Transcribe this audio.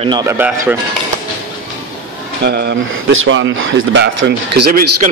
Not a bathroom. This one is the bathroom, because it's going